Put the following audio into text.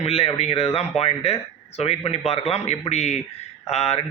இல்லை அப்படிங்கிறது தான் point. So wait பண்ணி பார்க்கலாம் எப்படி ரெண்டு.